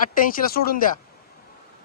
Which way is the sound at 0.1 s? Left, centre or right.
Left.